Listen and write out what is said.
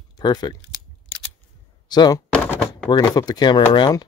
Perfect. So we're going to flip the camera around.